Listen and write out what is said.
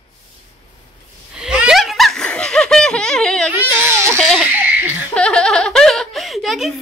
여기다! 여기 있네! 여기.